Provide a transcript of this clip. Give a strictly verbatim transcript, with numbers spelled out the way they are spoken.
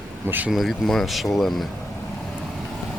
Машина вид має шалений.